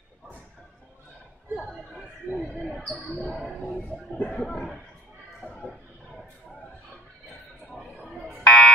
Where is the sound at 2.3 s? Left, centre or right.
Right.